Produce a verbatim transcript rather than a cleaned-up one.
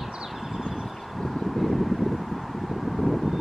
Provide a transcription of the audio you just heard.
(no speech)